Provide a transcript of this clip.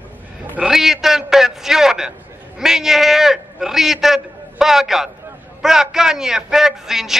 Rriten pensionet, menjëherë rriten pagat. Pra ka një efekt zinxhir.